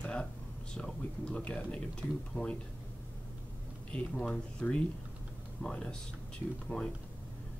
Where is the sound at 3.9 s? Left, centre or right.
Centre.